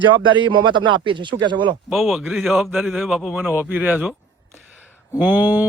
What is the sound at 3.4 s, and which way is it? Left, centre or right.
Speech, right.